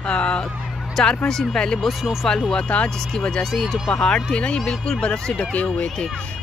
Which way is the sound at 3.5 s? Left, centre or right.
Centre.